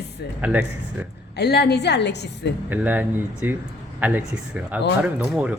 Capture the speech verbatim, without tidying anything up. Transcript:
알렉시스. 엘라니즈 알렉시스. 엘라니즈 알렉시스. 아, 어. 발음이 너무 어렵다.